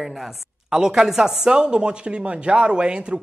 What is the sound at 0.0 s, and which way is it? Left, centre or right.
Speech, centre.